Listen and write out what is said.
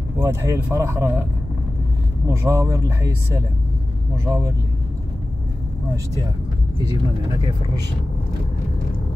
وهذا حي الفرح راه مجاور لحي السلام، مجاور ليه. ها شتيها كيجي من هنا كيفرج.